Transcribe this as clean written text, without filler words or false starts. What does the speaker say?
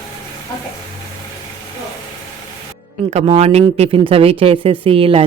ఇంకా morning tiffins అవి చేసేసి.